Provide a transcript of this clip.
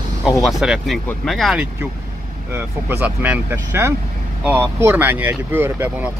Ahova szeretnénk, ott megállítjuk, fokozatmentesen. A kormánya egy bőrbevonat.